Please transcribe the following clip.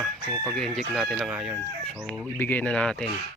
Yung pag-inject natin ng iron. So ibigay na natin.